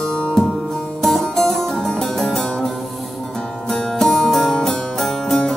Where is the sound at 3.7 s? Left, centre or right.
Centre.